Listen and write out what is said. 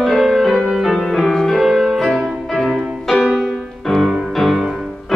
(no speech)